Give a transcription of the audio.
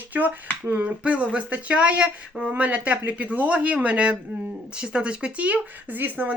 Що пилу вистачає, у мене теплі підлоги, у мене 16 котів, звісно, вони.